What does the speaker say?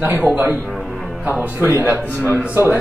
ない方がいいかもしれない。不利になってしまう。そう。